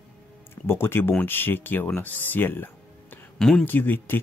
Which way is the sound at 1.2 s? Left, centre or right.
Left.